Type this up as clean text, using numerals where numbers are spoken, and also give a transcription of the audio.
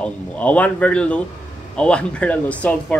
Mo. Awan Verlalu sold for